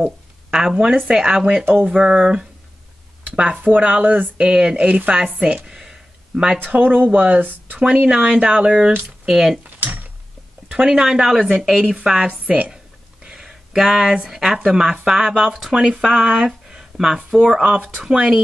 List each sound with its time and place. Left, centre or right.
0.5 s speech: centre
1.6 s speech: right
1.9 s speech: centre
3.3 s speech: right
4.4 s speech: centre
4.8 s speech: right
5.7 s a sound: centre
6.6 s speech: right; by 9.6 s centre
10.7 s speech: right
12.4 s speech: right
12.7 s speech: centre